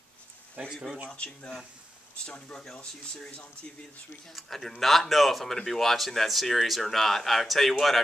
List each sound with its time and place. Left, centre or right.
0.6 s speech: right
1.1 s speech: left
4.3 s speech: centre